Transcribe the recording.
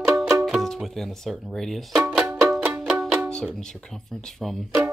because it's within a certain radius, a certain circumference from